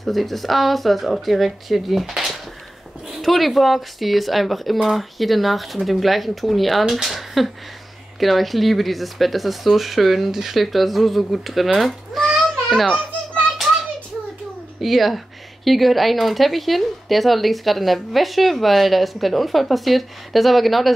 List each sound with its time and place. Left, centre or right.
0.0 s speech: centre
14.8 s speech: centre